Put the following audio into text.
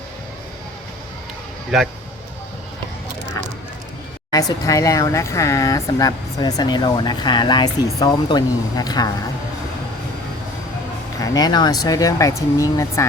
เลิศ ค่ะ ลายสุดท้ายแล้วนะคะสำหรับโซเซเนโรนะคะ ลายสีส้มตัวนี้นะคะ ค่ะแน่นอนช่วยเรื่อง brightening นะจ๊ะ